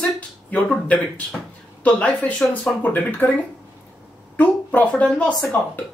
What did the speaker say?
It, you have to debit. तो life insurance fund को debit करेंगे to profit and loss account.